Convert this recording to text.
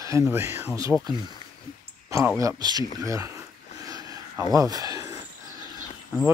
Anyway, I was walking partway up the street where I live, and what